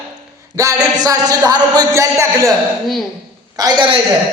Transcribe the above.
गाडीत 710 रुपये तेल टाकलं. काय करायचं?